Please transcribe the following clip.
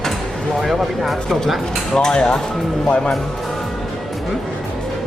ลอยแล้วป่ะพี่อาร์ตจบละ ลอยเหรอ ปล่อยมัน